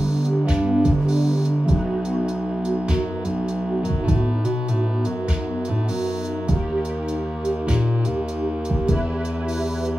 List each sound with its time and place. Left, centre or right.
0.6 s music: right